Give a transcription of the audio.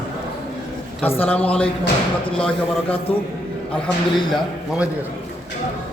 আসসালামু আলাইকুম রহমতুল্লাহ বারাকাতু। আলহামদুলিল্লাহ, মামা দিকে।